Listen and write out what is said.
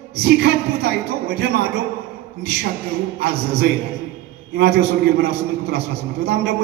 ሲከቡት አይቶ ወደ ማዶ እንዲሻገሩ አዘዘ ይላል የማቴዎስ ወንጌል ምዕራፍ 8 ቁጥር 18። በጣም ደግሞ።